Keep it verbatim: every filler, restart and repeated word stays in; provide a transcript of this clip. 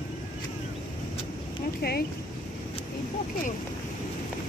Okay, keep walking.